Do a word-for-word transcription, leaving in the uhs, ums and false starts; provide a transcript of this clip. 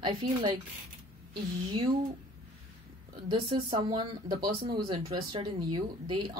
I feel like you, this is someone, the person who is interested in you, they